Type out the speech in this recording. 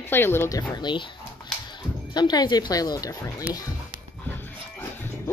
Play a little differently. Sometimes they play a little differently.